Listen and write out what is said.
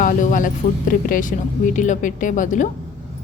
వాళ్ళకి food preparation వీటిలో పెట్టే బదులు.